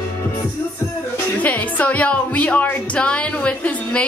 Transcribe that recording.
Okay, so y'all, we are done with his makeup.